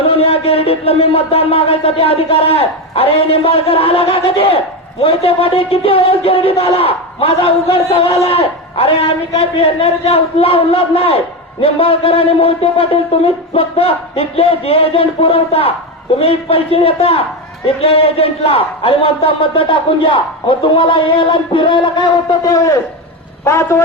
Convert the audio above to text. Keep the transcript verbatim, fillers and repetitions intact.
म्हणून या गिरडीतलं मी मतदान मागायसाठी अधिकार आहे. अरे, निंबाळकर आला का कधी? मोहिते पाटील किती वेळेस गिरडीत आला? माझा उघड सवाल आहे. अरे, आम्ही काय फिरणाऱ्याच्या उचला उल्लाद नाही. निंबाळकर आणि मोहिते पाटील, तुम्ही फक्त तिथले जे एजंट पुरवता, तुम्ही पैसे देता तिथल्या एजंटला आणि म्हणता मत टाकून घ्या. मग तुम्हाला यायला आणि फिरायला काय होतं त्यावेळेस पाच?